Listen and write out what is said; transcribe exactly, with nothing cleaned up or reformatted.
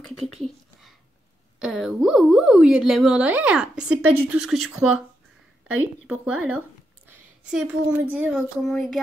Euh, ouh, ouh, il y a de l'amour dans l'air. C'est pas du tout ce que tu crois. Ah oui, c'est pourquoi alors? C'est pour me dire comment les gars.